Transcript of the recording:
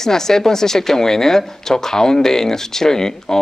나 7 쓰실 경우에는 저 가운데에 있는 수치를